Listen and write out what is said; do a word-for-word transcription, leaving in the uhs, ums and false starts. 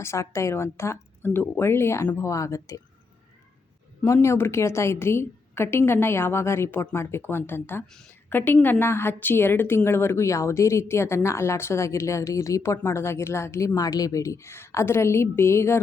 ಸಾಕ್ತಾ ಇರುವಂಥ ಒಂದು ಒಳ್ಳೆಯ ಅನುಭವ ಆಗುತ್ತೆ. ಮೊನ್ನೆ ಒಬ್ಬರು ಕೇಳ್ತಾ ಇದ್ರಿ, ಕಟಿಂಗನ್ನು ಯಾವಾಗ ರಿಪೋರ್ಟ್ ಮಾಡಬೇಕು ಅಂತಂತ. ಕಟಿಂಗನ್ನು ಹಚ್ಚಿ ಎರಡು ತಿಂಗಳವರೆಗೂ ಯಾವುದೇ ರೀತಿ ಅದನ್ನು ಅಲ್ಲಾಡಿಸೋದಾಗಿರಲಿ ಆಗಲಿ, ರೀಪೋರ್ಟ್ ಮಾಡೋದಾಗಿರಲಿ ಆಗಲಿ ಮಾಡಲೇಬೇಡಿ. ಅದರಲ್ಲಿ ಬೇಗ.